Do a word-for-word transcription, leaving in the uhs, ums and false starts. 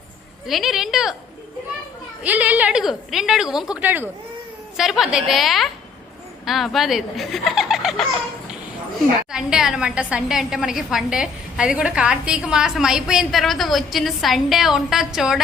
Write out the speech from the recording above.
లేని రెండు వెళ్ళు వెళ్ళు అడుగు, రెండు అడుగు, ఇంకొకటి అడుగు, సరిపోద్ది అయితే. పది. సండే అనమాట. సండే అంటే మనకి ఫండే. అది కూడా కార్తీక మాసం అయిపోయిన తర్వాత వచ్చిన సండే ఉంటుంది చూడ.